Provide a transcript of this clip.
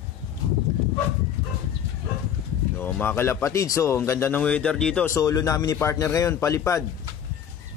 So, mga kalapatid, so ang ganda ng weather dito. Solo namin ni partner ngayon, palipad.